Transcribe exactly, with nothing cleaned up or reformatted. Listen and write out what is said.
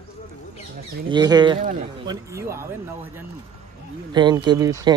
ये है फ्रेंड के भी फ्रेंड।